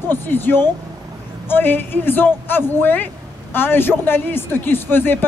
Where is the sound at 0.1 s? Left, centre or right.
Left.